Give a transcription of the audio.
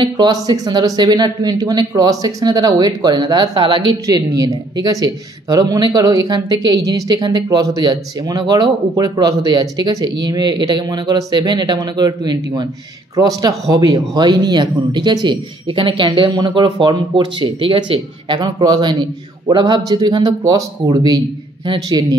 Cross section, ধরো 7 আর 21-এ cross সেকশনে তারা ওয়েট করে না, তারা তার আগেই ট্রেড নিয়ে নেয়, ঠিক আছে। ধরো মনে করো এখান থেকে এই জিনিসটা এখান থেকে ক্রস হতে যাচ্ছে, মনে করো উপরে ক্রস হতে যাচ্ছে, ঠিক আছে। ইএমএ এটাকে মনে করো 7, এটা মনে করো 21, ক্রসটা হবে, হয়নি এখনও, ঠিক আছে। এখানে ক্যান্ডেল মনে করো ফর্ম করছে, ঠিক আছে, এখনও ক্রস হয়নি। ওরা ভাবছে তো এখান থেকে ক্রস করবেই, এখানে ট্রেড নিয়ে।